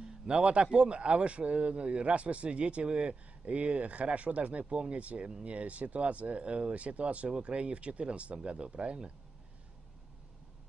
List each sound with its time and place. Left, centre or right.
0.3 s a man's voice: right